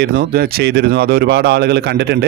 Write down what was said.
ചെയ്തിരുന്നു. അത് ഒരുപാട് ആളുകൾ കണ്ടിട്ടുണ്ട്.